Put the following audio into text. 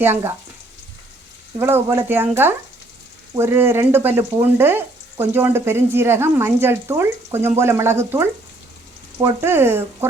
தேங்காய் இவ்வளவு போல் தேங்காய், ஒரு 2 பல்லு பூண்டு, கொஞ்சோண்டு பெருஞ்சீரகம், மஞ்சள் தூள், கொஞ்சம் போல் மிளகுத்தூள் போட்டு.